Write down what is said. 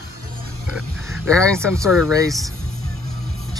They're having some sort of race.